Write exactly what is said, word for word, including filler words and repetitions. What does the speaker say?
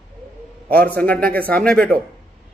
और संगठन के सामने बैठो।